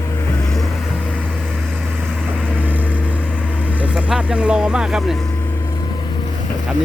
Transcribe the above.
แต่สภาพยังรอมากครับเนี่ย คันนี้